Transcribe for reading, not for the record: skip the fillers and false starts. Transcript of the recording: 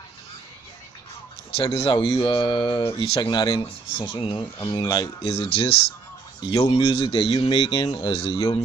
Check this out. You checking out in since you know, I mean, like, is it just your music that you making, or is it your